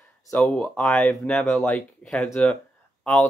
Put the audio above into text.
So I've never like had